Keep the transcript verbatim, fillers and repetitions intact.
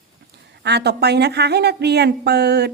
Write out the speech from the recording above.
อ่าต่อไปนะคะให้นักเรียนเปิด